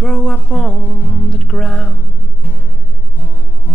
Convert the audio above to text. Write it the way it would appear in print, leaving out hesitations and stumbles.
Grow up on the ground.